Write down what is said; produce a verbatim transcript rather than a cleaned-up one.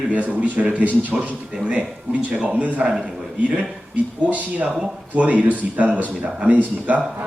위해서 우리 죄를 대신 져주셨기 때문에 우린 죄가 없는 사람이 된 거예요. 이를 믿고 시인하고 구원에 이를 수 있다는 것입니다. 아멘이십니까?